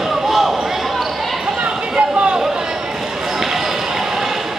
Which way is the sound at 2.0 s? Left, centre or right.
Right.